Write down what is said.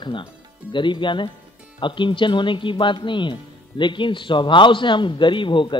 रखना। गरीब यानी अकिंचन होने की बात नहीं है, लेकिन स्वभाव से हम गरीब होकर।